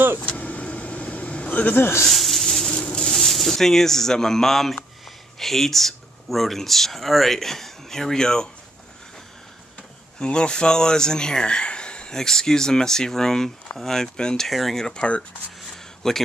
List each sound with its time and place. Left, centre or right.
0.2 s vehicle: left
1.8 s speech: left
2.0 s snake: centre
2.7 s a sound: centre
3.1 s speech: centre
10.2 s speech: centre